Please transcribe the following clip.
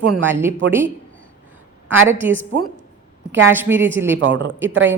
Spoon മല്ലിപ്പൊടി, അര teaspoon Kashmiri chilli powder. ഇത്രയും.